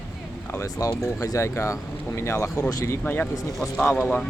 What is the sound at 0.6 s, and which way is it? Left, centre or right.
Speech, left.